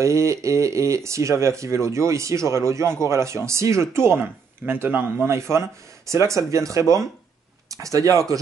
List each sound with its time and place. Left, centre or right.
0.0 s speech: right
5.2 s speech: right